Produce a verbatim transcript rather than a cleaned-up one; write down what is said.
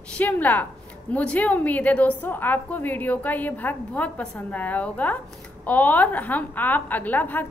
शिमला। मुझे उम्मीद है दोस्तों आपको वीडियो का ये भाग बहुत पसंद आया होगा और हम आप अगला भाग।